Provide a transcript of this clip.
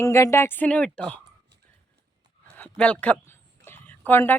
Income ടാക്സിന് വിട്ടോ, welcome. Contact.